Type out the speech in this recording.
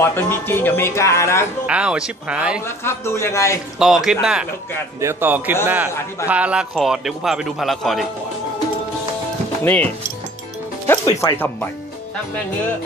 อร์ดมันมีจีนกับอเมริกานะ อ้าวชิบหาย เอาแล้วครับดูยังไง ต่อคลิปหน้า แล้วกัน เดี๋ยวต่อคลิปหน้า อธิบาย พาราคอร์ดเดี๋ยวกูพาไปดูพาราคอร์ดอีก นี่แล้วปิดไฟทำไม ช่างแม่งเยอะ